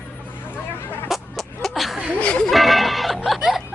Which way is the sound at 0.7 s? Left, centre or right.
Left.